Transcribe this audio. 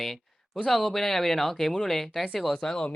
ဦးဆောင်ဂိုးပေးလိုက်ရပြီးတဲ့နောက်ဂိမ်းမှုတို့လည်းတိုက်စစ်ကိုစွမ်းကုန်